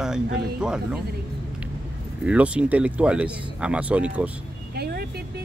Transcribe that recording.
Intelectual, ¿no? Los intelectuales amazónicos.